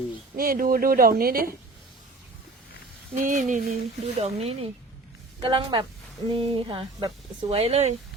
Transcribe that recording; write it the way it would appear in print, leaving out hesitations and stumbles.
นี่ดูดอกนี้ดิ นี่นี่นี่ดูดอกนี้นี่ กำลังแบบนี่ค่ะ แบบสวยเลย